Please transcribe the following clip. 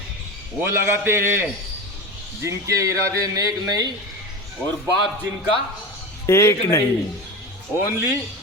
वो लगाते हैं जिनके इरादे नेक नहीं और बाप जिनका एक नहीं. ओनली.